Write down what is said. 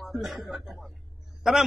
તમે.